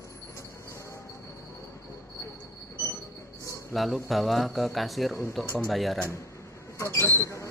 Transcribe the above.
Lalu bawa ke kasir untuk pembayaran.